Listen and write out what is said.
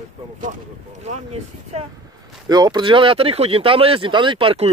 2 měsíce? Jo, protože hele, já tady chodím, tamhle jezdím, tam teď parkuju.